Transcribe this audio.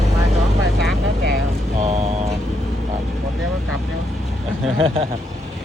บ่าย 2บ่าย 3แล้วแต่ อ๋อ ครับ หมดเร็วก็กลับเร็ว